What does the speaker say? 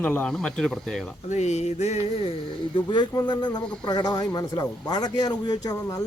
എന്നുള്ളതാണ് മറ്റൊരു പ്രത്യേകത. അത് ഇത് ഉപയോഗിക്കുമ്പോൾ തന്നെ നമുക്ക് പ്രകടമായി മനസ്സിലാവും. വാഴയ്ക്ക് ഞാൻ ഉപയോഗിച്ച നല്ല.